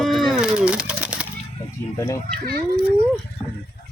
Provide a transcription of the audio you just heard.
ไปกินตัวนึง